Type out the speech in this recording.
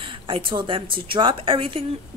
I told them to drop everything.